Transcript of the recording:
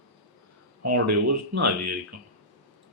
அவங்களுடைய உஷ்ணம் அதிகரிக்கும்.